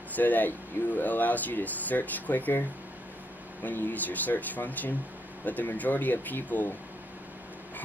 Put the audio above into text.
So that you allows you to search quicker when you use your search function. But the majority of people